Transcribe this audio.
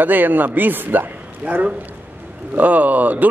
ಗದೆಯನ್ನು ಬೀಸ್ದ. ಯಾರು?